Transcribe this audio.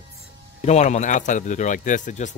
You don't want them on the outside of the door like this. It just